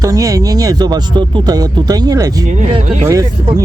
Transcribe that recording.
To nie, zobacz, to tutaj, a tutaj nie leci. Nie, to jest, nie.